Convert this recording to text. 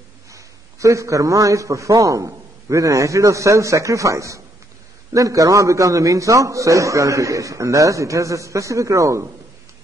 So if karma is performed with an attitude of self-sacrifice, then karma becomes a means of self-purification, and thus it has a specific role.